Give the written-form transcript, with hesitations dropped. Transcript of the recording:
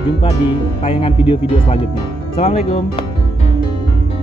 Jumpa di tayangan video-video selanjutnya. Assalamualaikum.